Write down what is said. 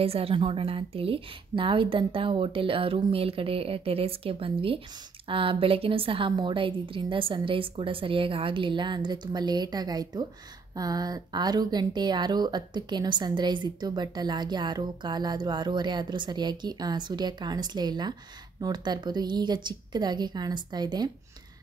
ಆರು ನೋಡೋಣ ಅಂತೇಳಿ ನಾವಿದ್ದಂಥ ಹೋಟೆಲ್ ರೂಮ್ ಮೇಲ್ಗಡೆ ಟೆರೇಸ್ಗೆ ಬಂದ್ವಿ. ಬೆಳಗ್ಗೆನೂ ಸಹ ಮೋಡ ಇದ್ದಿದ್ದರಿಂದ ಸನ್ರೈಸ್ ಕೂಡ ಸರಿಯಾಗಿ ಆಗಲಿಲ್ಲ, ಅಂದರೆ ತುಂಬ ಲೇಟಾಗಾಯಿತು. 6 ಗಂಟೆ 6:10ಕ್ಕೇನೋ ಸನ್ರೈಸ್ ಇತ್ತು, ಬಟ್ ಅಲ್ಲಾಗಿ 6:15 ಆದರೂ 6:30 ಆದರೂ ಸರಿಯಾಗಿ ಸೂರ್ಯ ಕಾಣಿಸ್ಲೇ ಇಲ್ಲ. ನೋಡ್ತಾ ಇರ್ಬೋದು, ಈಗ ಚಿಕ್ಕದಾಗಿ ಕಾಣಿಸ್ತಾ ಇದೆ.